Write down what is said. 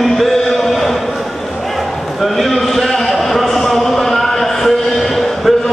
Ribeiro, Danilo Serra, próxima luta na área C, peso.